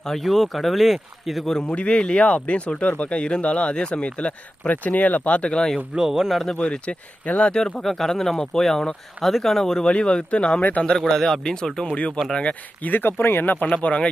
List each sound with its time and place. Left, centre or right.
0.2 s speech: centre
1.5 s speech: centre
1.7 s speech: left
4.7 s speech: left
5.7 s speech: centre
7.3 s speech: left
7.8 s speech: centre
9.8 s speech: left
10.6 s speech: left
10.8 s speech: centre
11.9 s speech: left
12.8 s speech: left
13.1 s speech: left